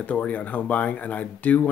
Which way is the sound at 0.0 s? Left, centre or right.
Left.